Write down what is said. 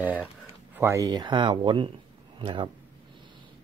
ไฟ 5 โวลต์นะครับ